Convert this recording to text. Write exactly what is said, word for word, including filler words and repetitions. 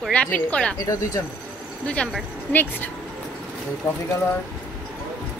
Rapid করা। এটা দুই চেম্বার। দুই চেম্বার। নেক্সট। এই কফি কালার।